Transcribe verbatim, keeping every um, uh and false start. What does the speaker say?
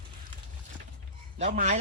แล้วไม้